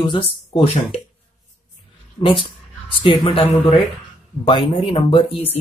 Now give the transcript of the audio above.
Gives us quotient. Next statement I'm going to write, binary number is